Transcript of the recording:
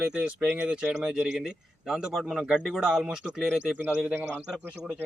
అయితే స్ప్రేయింగ్ అయితే చేయడమే జరిగింది. దాంతోపాటు మనం గడ్డి కూడా ఆల్మోస్ట్ క్లియర్ అయితే అయిపోయింది. అదేవిధంగా మనం అంతర కృషి కూడా.